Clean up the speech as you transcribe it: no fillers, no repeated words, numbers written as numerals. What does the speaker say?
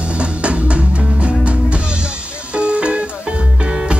(no speech)